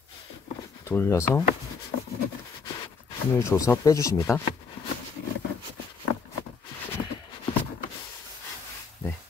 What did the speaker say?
돌려서 힘을 줘서 빼주십니다. 네.